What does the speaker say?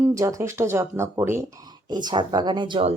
যথেষ্ট যত্ন করে এই ছাদ বাগানে জল।